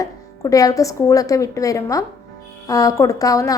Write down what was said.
കുട്ടികൾക്ക് സ്കൂളൊക്കെ വിട്ട് വരുമ്പം കൊടുക്കാവുന്ന.